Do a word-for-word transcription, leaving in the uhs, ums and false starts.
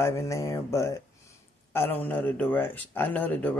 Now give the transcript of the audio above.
Driving there, but I don't know the direction. I know the direction.